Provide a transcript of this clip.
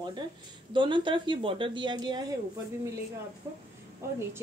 Border दोनों तरफ ये बॉर्डर दिया गया है, ऊपर भी मिलेगा आपको और नीचे।